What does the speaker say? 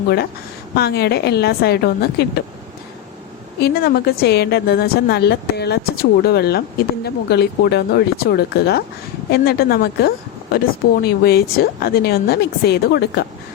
കൂടെ മാങ്ങയുടെ എല്ലാ സൈഡും ഒന്ന് കിട്ടും. ഇനി നമുക്ക് ചെയ്യേണ്ടത് എന്താണെന്ന് വെച്ചാൽ നല്ല തിളച്ച ചൂടുവെള്ളം ഇതിന്റെ മുകളിൽ കൂടെ ഒന്ന് ഒഴിച്ചു കൊടുക്കുക. എന്നിട്ട് നമുക്ക് ഒരു സ്പൂൺ ഉപയോഗിച്ച് അതിനെ ഒന്ന് മിക്സ് ചെയ്ത് കൊടുക്കാം.